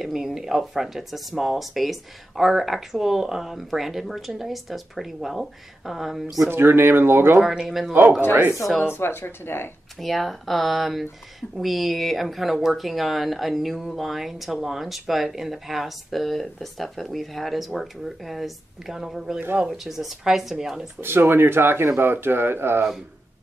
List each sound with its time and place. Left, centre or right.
0.0 s speech: centre
6.5 s speech: right
7.3 s speech: centre
8.9 s speech: left
9.9 s speech: centre
21.0 s speech: right